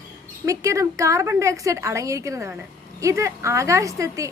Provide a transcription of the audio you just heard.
മിക്കതും carbon dioxide അടങ്ങിയിരിക്കുന്നതാണ്. ഇത് ആകാശത്തെത്തി.